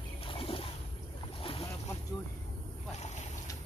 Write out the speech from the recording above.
Lepas cuy.